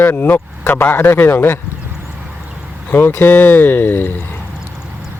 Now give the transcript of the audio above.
อิ้นนกกระบะได้อพี่น้องเด้อ โอเค